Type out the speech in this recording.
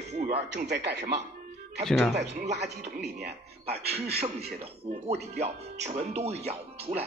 服务员正在干什么？他们正在从垃圾桶里面把吃剩下的火锅底料全都舀出来。